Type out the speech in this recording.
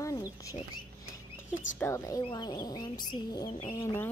Chicks. I think it's spelled A-Y-A-M-C-M-A-N-I.